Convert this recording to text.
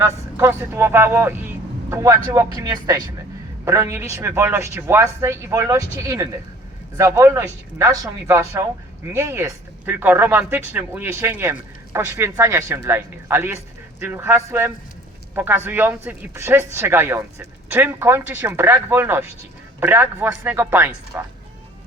Nas konstytuowało i tłumaczyło, kim jesteśmy. Broniliśmy wolności własnej i wolności innych. Za wolność naszą i waszą nie jest tylko romantycznym uniesieniem poświęcania się dla innych, ale jest tym hasłem pokazującym i przestrzegającym, czym kończy się brak wolności, brak własnego państwa.